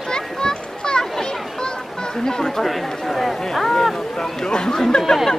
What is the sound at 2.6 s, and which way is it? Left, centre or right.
Chatter, centre.